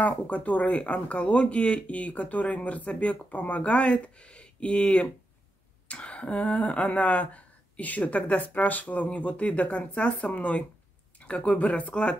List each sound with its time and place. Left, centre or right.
0.0 s speech: left
5.9 s a sound: left
6.9 s speech: left